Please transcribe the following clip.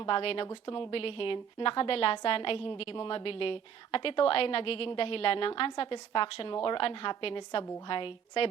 Bagay na gusto mong bilihin na kadalasan ay hindi mo mabili at ito ay nagiging dahilan ng unsatisfaction mo or unhappiness sa buhay. Sa